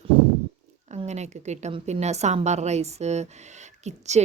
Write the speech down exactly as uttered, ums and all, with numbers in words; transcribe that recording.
അങ്ങനെയൊക്കെ കിട്ടും. പിന്നെ സാമ്പാർ റൈസ്, കിച്ചടി.